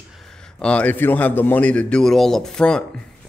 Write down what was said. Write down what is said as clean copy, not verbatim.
If you don't have the money to do it all up front.